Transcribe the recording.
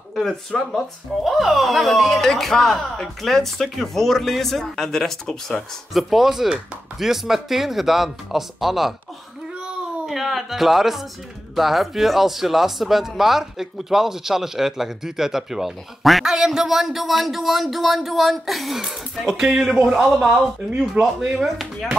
In het zwembad. Oh. Ik ga een klein stukje voorlezen en de rest komt straks. De pauze, die is meteen gedaan als Anna klaar is. Dat heb je als je laatste bent. Maar ik moet wel onze challenge uitleggen. Die tijd heb je wel nog. I am the one, the one, the one, the one, the one. Oké, jullie mogen allemaal een nieuw blad nemen. Ja.